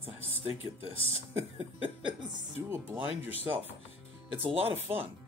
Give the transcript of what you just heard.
I stink at this. Do a blind yourself. It's a lot of fun.